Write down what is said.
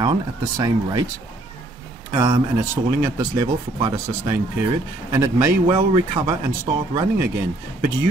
At the same rate, and it's stalling at this level for quite a sustained period, and it may well recover and start running again. But you